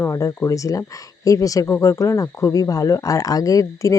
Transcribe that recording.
Order করেছিলাম। এই pressure কুকারগুলো না খুবই ভালো। আর আগের দিনে।